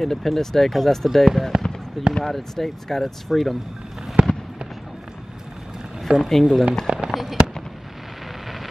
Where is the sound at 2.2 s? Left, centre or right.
Centre.